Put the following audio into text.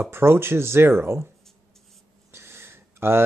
approaches 0,